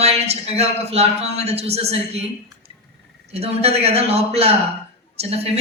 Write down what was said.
చక్కగా ఒక ప్లాట్ఫామ్ మీద చూసేసరికి ఏదో ఉంటది కదా లోపల చిన్న.